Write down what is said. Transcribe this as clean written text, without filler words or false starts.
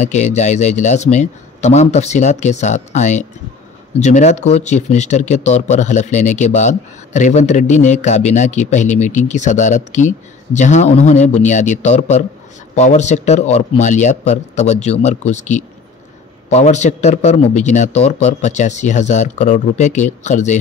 के जायज़ा इजलास में तमाम तफसीलात के साथ आए। जुमेरात को चीफ मिनिस्टर के तौर पर हलफ लेने के बाद रेवंत रेड्डी ने काबीना की पहली मीटिंग की सदारत की, जहां उन्होंने बुनियादी तौर पर पावर सेक्टर और मालियात पर तवज्जो मरकूज़ की। पावर सेक्टर पर मुबैना तौर पर 85,000 करोड़ रुपए के कर्जे।